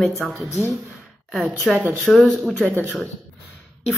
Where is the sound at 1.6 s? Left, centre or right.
Centre.